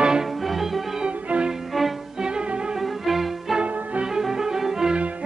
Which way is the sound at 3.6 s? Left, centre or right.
Right.